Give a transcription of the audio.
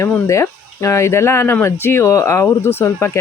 ಮುಂದೆ. ಇದೆಲ್ಲ ನಮ್ಮ ಅಜ್ಜಿ ಅವ್ರದ್ದು ಸ್ವಲ್ಪ.